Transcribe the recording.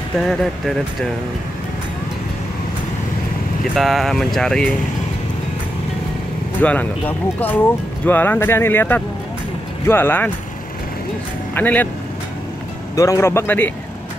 Kita mencari jualan kok. Nggak buka loh. Jualan tadi aneh lihat, Tat. Jualan. Aneh lihat dorong gerobak tadi.